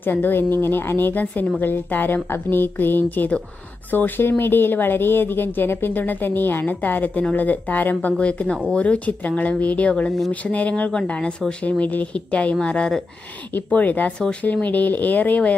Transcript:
ചന്തു എന്നിങ്ങനെ അനേകം സിനിമകളിൽ താരം അഭിനയിക്കുകയും ചെയ്തു. സോഷ്യൽ മീഡിയയിൽ വളരെയധികം ജനപിന്തുണ തന്നെയാണ് താരത്തിനുള്ളത്. താരം പങ്കുവയ്ക്കുന്ന ഓരോ ചിത്രങ്ങളും വീഡിയോകളും നിമിഷനേരങ്ങൾ കൊണ്ടാണ് സോഷ്യൽ മീഡിയയിൽ ഹിറ്റായി മാറാറ്. ഇപ്പോഴിതാ സോഷ്യൽ മീഡിയയിൽ ഏറെ